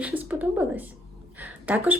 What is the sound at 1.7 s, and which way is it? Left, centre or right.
Speech, centre.